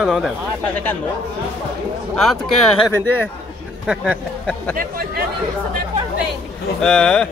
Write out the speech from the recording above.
Não, Débora. Ah, fazer que é novo. Ah, tu quer revender? Depois, ele usa, depois vende. É.